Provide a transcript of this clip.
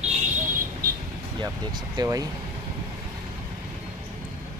ये आप देख सकते हो भाई।